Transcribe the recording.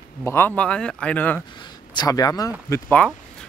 War mal eine Taverne mit Bar.